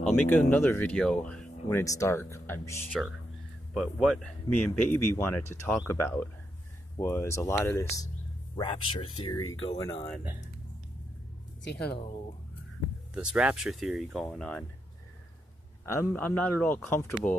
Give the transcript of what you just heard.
I'll make another video when it's dark, I'm sure. But what me and Baby wanted to talk about was a lot of this rapture theory going on. Say hello. This rapture theory going on. I'm not at all comfortable.